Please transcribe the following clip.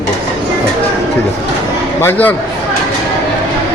ঠিক আছে ভাইজান।